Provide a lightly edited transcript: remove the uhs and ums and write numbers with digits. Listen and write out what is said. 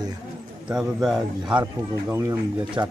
तब झाड़ फूक गाँव में।